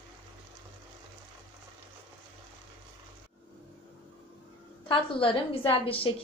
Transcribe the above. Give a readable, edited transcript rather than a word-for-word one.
Tatlılarım güzel bir şekilde.